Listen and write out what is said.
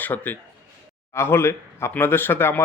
সাথে। তাহলে আপনাদের সাথে আমার।